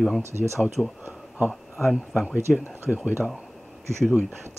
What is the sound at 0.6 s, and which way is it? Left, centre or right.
Speech, centre.